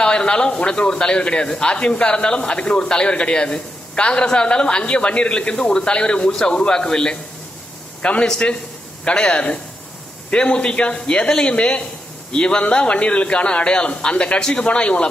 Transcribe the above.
இருந்தாலும் உனக்கு ஒரு தலைவர் கிடையாது, அதிமுக இருந்தாலும் அதுக்குன்னு ஒரு தலைவர் கிடையாது, காங்கிரஸா இருந்தாலும் அங்கேயே வன்னியர்களுக்கு ஒரு தலைவரை முழுசா உருவாக்கவில்லை, கம்யூனிஸ்ட் கிடையாது, தேமுதிக எதுலையுமே இவன் தான் வன்னியர்களுக்கான அடையாளம். அந்த கட்சிக்கு போனா இவங்களை